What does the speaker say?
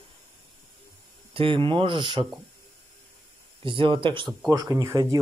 Ты можешь сделать так, чтобы кошка не ходила.